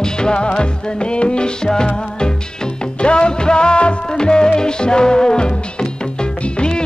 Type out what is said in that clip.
Cross the nation. Don't cross the nation.